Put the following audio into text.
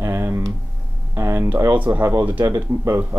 And I also have all the debit, well,